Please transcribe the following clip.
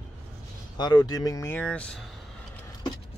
Auto dimming mirrors.